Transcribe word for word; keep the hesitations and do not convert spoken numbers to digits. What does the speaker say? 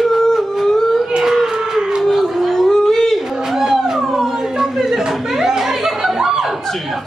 Two.